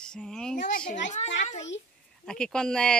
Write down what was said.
Gente. Não, vai pegar esse prato aí. Aqui quando é